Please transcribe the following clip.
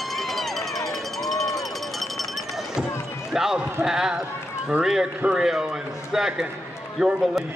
South Pass, Maria Carrillo in second, Yorba.